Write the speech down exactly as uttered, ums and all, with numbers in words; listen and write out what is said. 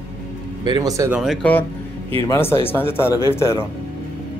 بریم واسه ادامه کار. هیرمن صد و بیست و پنج طرح ویو تهران.